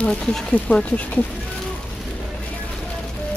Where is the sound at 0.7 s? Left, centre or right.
Left.